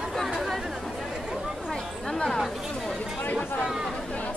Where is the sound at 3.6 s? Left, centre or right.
Centre.